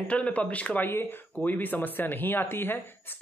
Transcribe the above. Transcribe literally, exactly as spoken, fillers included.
Central में publish करवाइए, कोई भी समस्या नहीं आती है।